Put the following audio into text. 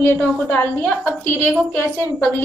प्लेटों को डाल दिया। अब तीरे को कैसे बगली।